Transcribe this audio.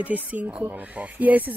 95. E esses